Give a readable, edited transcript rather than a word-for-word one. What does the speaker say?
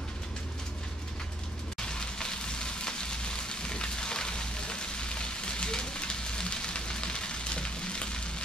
(no speech)